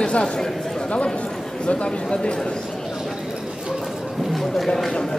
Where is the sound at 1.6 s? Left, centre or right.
Left.